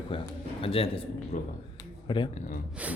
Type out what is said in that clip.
거야. 관장한테서 물어봐. 그래요? 어.